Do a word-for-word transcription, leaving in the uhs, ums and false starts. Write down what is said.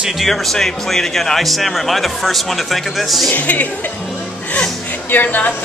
Do you ever say, play it again, I Sam, or am I the first one to think of this? You're not.